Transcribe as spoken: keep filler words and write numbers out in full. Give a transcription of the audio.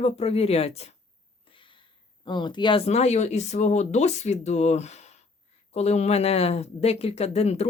Провіряти. От, я знаю із свого досвіду, коли у мене декілька дендробіумів.